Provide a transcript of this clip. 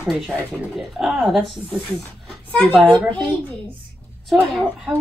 Pretty sure I can read it. Ah, this is your biography? Pages. So how